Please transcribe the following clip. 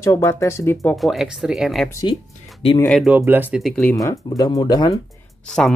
Coba tes di Poco X3 NFC di MIUI 12.5, mudah-mudahan sama.